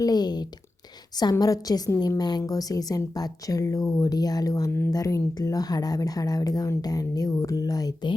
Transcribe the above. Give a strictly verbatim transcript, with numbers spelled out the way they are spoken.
Plate. Summer వచ్చేసింది, mango season, పచ్చళ్ళు, వడియాలు, అందరూ ఇంట్లో హడావిడి హడావిడిగా ఉంటాయండి ఊర్లో అయితే.